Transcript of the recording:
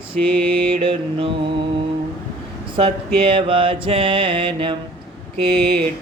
സത്യവചനം.